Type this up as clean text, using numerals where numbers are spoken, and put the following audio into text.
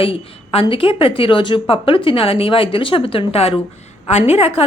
అందుకే ప్రతిరోజు పప్పులు తినాలని వైద్యులు చెబుతుంటారు. అన్ని రకాల.